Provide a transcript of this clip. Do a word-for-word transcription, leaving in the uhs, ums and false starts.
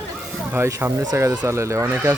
ভাই সামনের চাকাতে চালালে অনেকে।